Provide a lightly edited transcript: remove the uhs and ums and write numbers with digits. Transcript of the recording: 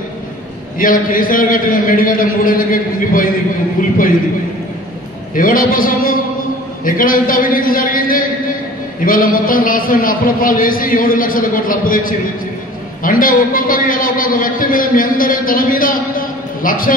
ఇవాళ కేసీఆర్ కట్టిన మేడిగడ్డ 3 ఏళ్ళకే కుంగిపోయింది, కూలిపోయింది. ఎవడబ్బా సొమ్ము? ఎక్కడ ఎంత అవినీతి జరిగింది? ఇవాళ మొత్తం రాష్ట్రాన్ని అప్పులపాలు చేసి 7 లక్షల కోట్ల అప్పు తెచ్చింది. అంటే ఒక్కొక్కరు ఇలా ఒక్కొక్క వ్యక్తి మీద మీ అందరి తల మీద లక్ష.